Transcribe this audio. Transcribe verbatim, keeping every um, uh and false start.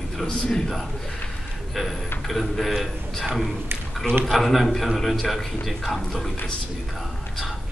들었습니다. 예, 그런데 참 그리고 다른 한편으로는 제가 굉장히 감동이 됐습니다. 참.